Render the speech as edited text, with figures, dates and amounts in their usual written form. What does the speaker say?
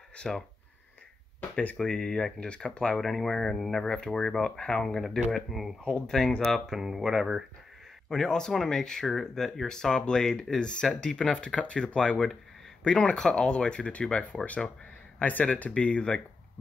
So basically I can just cut plywood anywhere and never have to worry about how I'm going to do it and hold things up and whatever. And you also want to make sure that your saw blade is set deep enough to cut through the plywood, but you don't want to cut all the way through the 2x4. So I set it to be like